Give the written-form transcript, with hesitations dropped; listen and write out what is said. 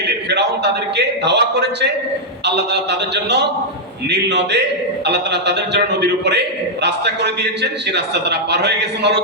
ফেরাউন তাদেরকে ধাওয়া করেছে, আল্লাহ তাআলা তাদের জন্য নীল নদে, আল্লাহ তাআলা তাদের জন্য নদীর উপরে রাস্তা করে দিয়েছেন, সেই রাস্তা তারা পার হয়ে গেছেন।